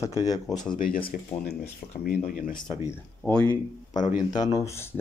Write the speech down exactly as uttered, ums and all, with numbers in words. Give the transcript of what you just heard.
Aquellas cosas bellas que pone en nuestro camino y en nuestra vida. Hoy, para orientarnos